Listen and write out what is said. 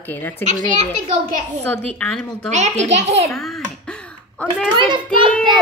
Okay, that's a good idea. I have to go get him. So the animal don't get inside. Oh, there's a deer.